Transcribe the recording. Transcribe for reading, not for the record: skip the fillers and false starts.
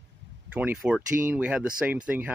2014, we had the same thing happen.